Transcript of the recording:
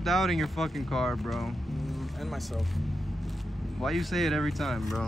Out in your fucking car, bro. And myself. Why you say it every time, bro?